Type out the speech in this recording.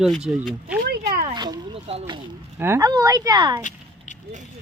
জ্বলছে ওই যে। হ্যাঁ। ওইটাই।